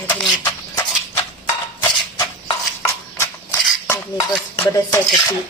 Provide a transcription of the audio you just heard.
พี่น้อง รอบนี้บ่ได้ใส่กะปิ